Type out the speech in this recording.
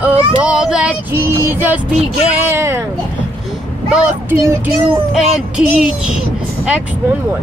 Of all that Jesus began, both to do and teach. Acts 1:1.